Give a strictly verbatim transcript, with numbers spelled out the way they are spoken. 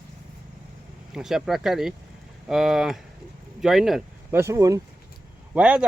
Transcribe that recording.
अशा प्रकारे जॉईनर बसवून वाया.